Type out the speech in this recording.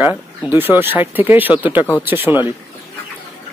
260 থেকে 70 টাকা হচ্ছে সোনালী।